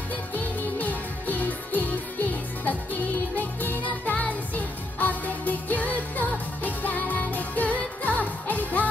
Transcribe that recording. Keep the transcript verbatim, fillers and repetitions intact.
君にキスキスキスときめきの天使、お手手ギュッとできたらねグッと。